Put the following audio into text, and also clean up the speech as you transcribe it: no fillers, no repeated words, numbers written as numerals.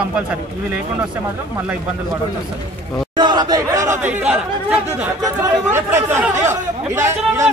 Compulsory. ఇవి లేకుండా వస్తే మాత్రం మళ్ళీ ఇబ్బందులు పడాల్సి వస్తుంది.